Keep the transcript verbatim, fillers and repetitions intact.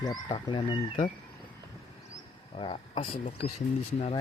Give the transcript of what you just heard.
Slab टाकल्यानंतर असं location दिसणार आहे.